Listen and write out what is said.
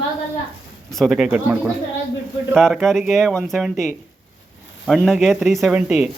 ಸೌತೆಕಾಯಿ ಕಟ್ ಮಾಡ್ಕೊಡು. ತರಕಾರಿಗೆ 170, ಹಣ್ಣಿಗೆ 370.